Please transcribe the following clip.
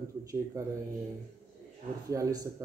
Pentru cei care vor fi aleși să